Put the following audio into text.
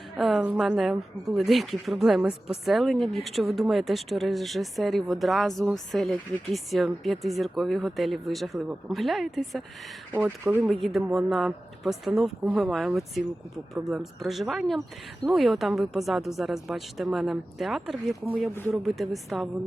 В мене були деякі проблеми з поселенням. Якщо ви думаєте, що режисерів одразу селять в якісь п'ятизіркові готелі, ви жахливо помиляєтеся. От коли ми їдемо на постановку, ми маємо цілу купу проблем з проживанням. Ну і отам ви позаду зараз бачите мене театр, в якому я буду робити виставу.